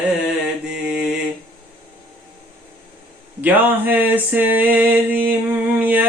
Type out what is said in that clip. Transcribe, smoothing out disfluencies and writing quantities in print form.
Gah eserim.